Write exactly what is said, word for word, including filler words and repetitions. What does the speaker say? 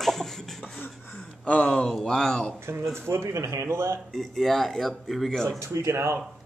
Oh, wow. Can the flip even handle that? Yeah, yep, here we go. It's like tweaking out.